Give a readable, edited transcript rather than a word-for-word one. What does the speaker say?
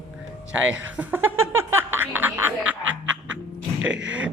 ใช่ วิ่งหนีไปเลยค่ะ